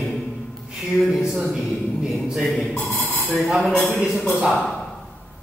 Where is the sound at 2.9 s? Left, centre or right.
Left.